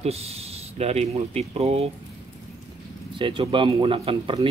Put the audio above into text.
Dari Multipro. Saya coba menggunakan pernis.